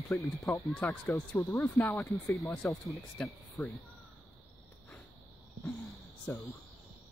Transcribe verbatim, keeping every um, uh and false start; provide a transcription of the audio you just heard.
Completely department tax goes through the roof. Now I can feed myself to an extent for free. So.